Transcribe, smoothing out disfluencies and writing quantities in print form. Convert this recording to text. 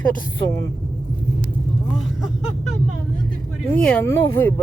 Херсон. Мам, ну ти порівняй. Ні, ну вибач.